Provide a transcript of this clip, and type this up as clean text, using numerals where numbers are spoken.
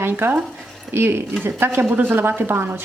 І так я буду заливати баночки.